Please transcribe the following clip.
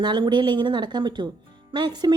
നാളും കൂടിയല്ലേ ഇങ്ങനെ നടക്കാൻ പറ്റൂ. മാക്സിമം.